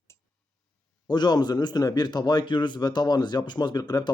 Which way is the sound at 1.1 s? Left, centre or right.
Left.